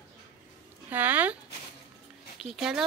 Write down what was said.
হ্যাঁ, কি খেলা?